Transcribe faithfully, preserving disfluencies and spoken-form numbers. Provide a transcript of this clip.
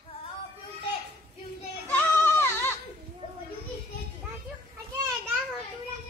Pium te, pium te.